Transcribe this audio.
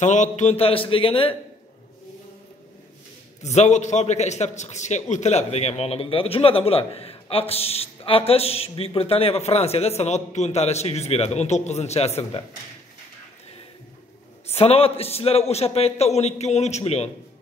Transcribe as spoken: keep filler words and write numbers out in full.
Sanoat to'ntarishi degani zavod, fabrika ishlab chiqishga o'tiladi degan ma'no bildiradi. Jumladan bular A Q Sh, A Q Sh, Buyuk Britaniya va Fransiyada sanoat to'ntarishi yuz beradi o'n to'qqizinchi asrda. Sanoat ishchilari o'sha paytda o'n ikki o'n uch million.